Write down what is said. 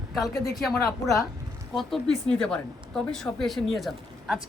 কালকে দেখি আমার আপুরা কত পিস নিতে পারেন, তবে শপে এসে নিয়ে যান। আজকে।